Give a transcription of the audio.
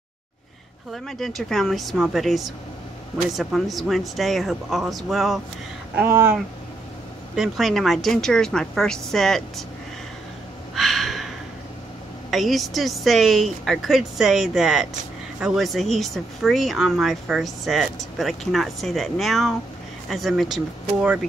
Hello, my denture family, small buddies. What is up on this Wednesday? I hope all's well. Been playing in my dentures, my first set. I used to say, I could say that I was adhesive free on my first set, but I cannot say that now, as I mentioned before,